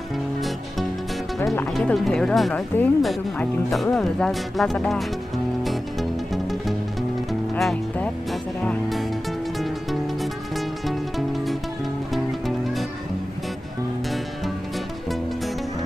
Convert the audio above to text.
Với lại cái thương hiệu đó là nổi tiếng về thương mại điện tử là Lazada. Đây, Tết Lazada.